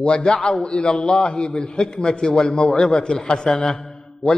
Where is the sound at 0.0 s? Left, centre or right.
Left.